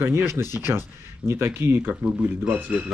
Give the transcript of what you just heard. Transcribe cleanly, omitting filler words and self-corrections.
Конечно, сейчас не такие, как мы были 20 лет.